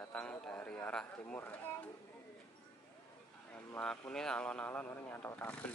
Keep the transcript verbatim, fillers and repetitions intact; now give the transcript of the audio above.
Datang dari arah timur. Mlakune alon-alon ora nyantol kabel.